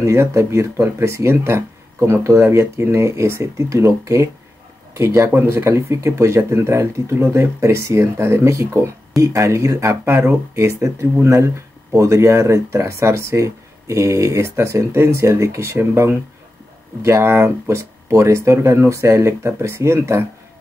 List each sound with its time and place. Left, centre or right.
0.0 s speech: right